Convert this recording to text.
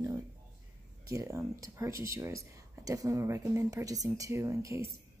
Get to purchase yours. I definitely would recommend purchasing two in case